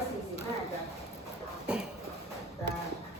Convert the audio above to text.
45จ้ะ จ้า